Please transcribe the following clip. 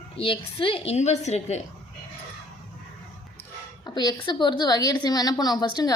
X inverse இருக்குது. அப்போ எக்ஸை பொறுத்து வகையீடு செய்யும்போது என்ன பண்ணுவோம்? ஃபஸ்ட்டு இங்கே.